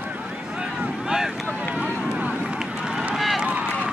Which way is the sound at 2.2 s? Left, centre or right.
Right.